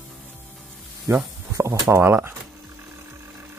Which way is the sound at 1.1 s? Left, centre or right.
Right.